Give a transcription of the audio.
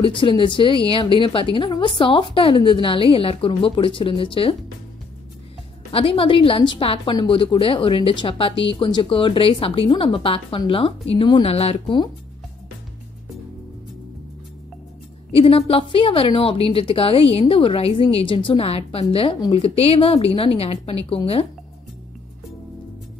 பிடிச்சிருந்துச்சு. ஏன் அப்படின்னு பார்த்தீங்கன்னா ரொம்ப சாஃப்டாக இருந்ததுனாலே எல்லாருக்கும் ரொம்ப பிடிச்சிருந்துச்சு. அதே மாதிரி லஞ்ச் பேக் பண்ணும்போது கூட ஒரு 2 சப்பாத்தி, கொஞ்சம் கர்ட் ரைஸ் அப்படின்னு நம்ம பேக் பண்ணலாம், இன்னமும் நல்லாயிருக்கும். இது நான் ப்ளஃபியாக வரணும் அப்படின்றதுக்காக எந்த ஒரு ரைசிங் ஏஜென்ட்ஸும் நான் ஆட் பண்ணல. உங்களுக்கு தேவை அப்படின்னா நீங்கள் ஆட் பண்ணிக்கோங்க.